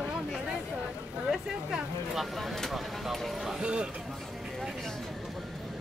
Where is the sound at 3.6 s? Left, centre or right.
Right.